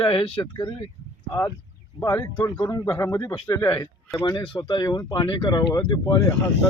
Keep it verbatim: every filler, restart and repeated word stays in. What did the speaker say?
आहे. शेतकरी आज बारीक तोंड करून घरामध्ये बसलेले आहेत. साहेबांनी स्वतः येऊन पाणी करावं. दीपावली हा सण.